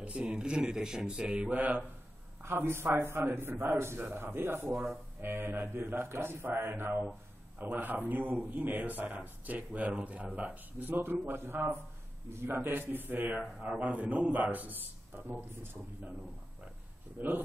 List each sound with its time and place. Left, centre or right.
0.0 s speech: centre
2.4 s a man's voice: right; by 10.5 s centre
10.5 s a man's voice: right
17.2 s a man's voice: right